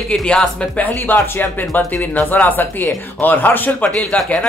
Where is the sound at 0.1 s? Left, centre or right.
Centre.